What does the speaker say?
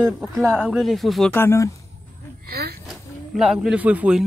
O ke laau lele e fuefue ka mea. Laau lele fuefue.